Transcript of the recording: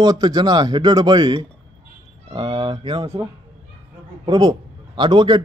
30 ಜನ headed by ಏನೋ ಹೆಸರು, ಪ್ರಭು, ಅಡ್ವೊಕೇಟ್.